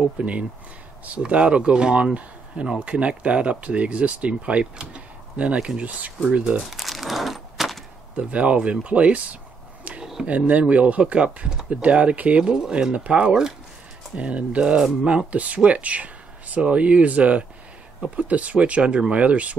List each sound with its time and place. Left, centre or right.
0.2 s speech: right
6.7 s a sound: centre
8.2 s speech: right